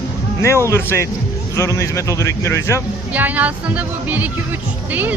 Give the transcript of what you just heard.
Ne olursa zorunlu hizmet olur İlknur Hocam? Yani aslında bu 1, 2, 3 değil.